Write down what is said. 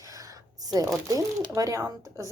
Це один варіант.